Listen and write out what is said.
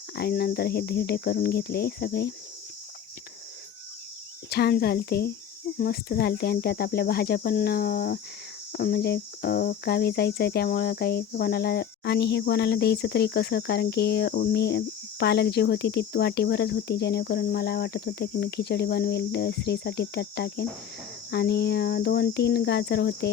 आणि नंतर हे धिरडे करून घेतले सगळे. छान झालते, मस्त झालते. आणि त्यात आपल्या भाज्या पण म्हणजे गावी जायचं आहे, त्यामुळं काही कोणाला आणि हे कोणाला द्यायचं तरी कसं, कारण की मी पालक जी होती ती वाटीभरच होती, जेणेकरून मला वाटत होतं की मी खिचडी बनवेल स्त्रीसाठी, त्यात टाकेन. आणि 2-3 गाजर होते.